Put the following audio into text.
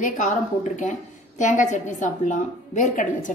காரம் போட்டிருக்கேன். தேங்காய் சட்னி சாப்பிட்லாம், வேர்க்கடலை சட்னி.